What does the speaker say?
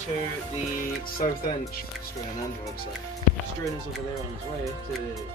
To the South Inch, Struan and Andrew obviously. Struan is over there on his way to